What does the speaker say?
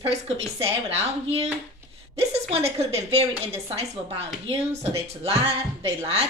Person could be sad without you. This is one that could have been very indecisive about you, so they lied. They lied.